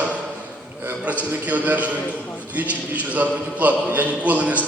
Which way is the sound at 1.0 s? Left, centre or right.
Right.